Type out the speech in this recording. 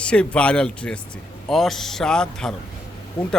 সেই ভাইরাল ড্রেসটি অসাধারণ, কোনটা।